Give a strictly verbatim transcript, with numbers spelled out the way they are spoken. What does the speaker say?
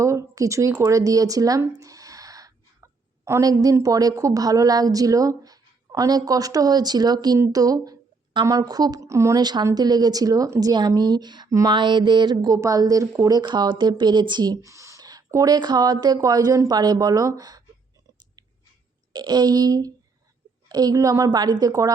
কিছুই করে দিয়েছিলাম। অনেক দিন পরে খুব ভালো লাগছিল, অনেক কষ্ট হয়েছিল, কিন্তু আমার খুব মনে শান্তি লেগেছিলো যে আমি মায়েদের গোপালদের করে খাওয়াতে পেরেছি। করে খাওয়াতে কয়জন পারে বলো? এই এইগুলো আমার বাড়িতে করা।